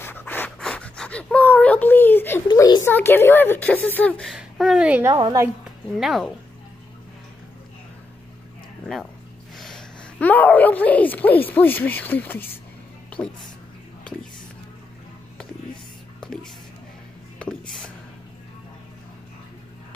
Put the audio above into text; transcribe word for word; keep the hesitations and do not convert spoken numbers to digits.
Mario, please, please, I'll give you every kiss of. I don't really know. I'm like, no. No. Mario, please, please, please, please, please, please, please, please, please, please, please.